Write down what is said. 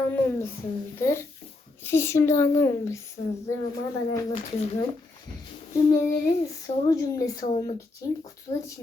Anlamamışsınızdır. Siz şimdi anlamamışsınızdır ama ben anlatıyorum. Cümlelerin soru cümlesi olmak için kutular içinde.